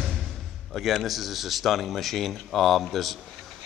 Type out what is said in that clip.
Again, this is just a stunning machine. There's